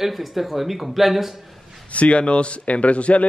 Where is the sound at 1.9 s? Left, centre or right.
Left.